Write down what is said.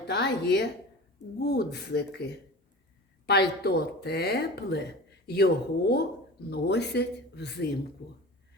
Є гудзики. Пальто тепле, його носять взимку.